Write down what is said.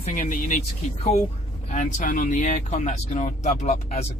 Thing in that you need to keep cool and turn on the aircon. That's going to double up as a